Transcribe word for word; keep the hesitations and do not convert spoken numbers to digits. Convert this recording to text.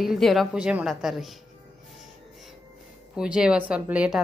ಇಲ್ಲಿ ದೇವ್ರ ಪೂಜೆ ಮಾಡತ್ತಾರ್ರಿ. ಪೂಜೆ ಇವತ್ತು ಸ್ವಲ್ಪ ಲೇಟ್.